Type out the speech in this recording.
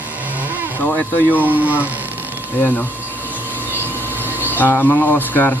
So ito yung ayan oh. Mga Oscar.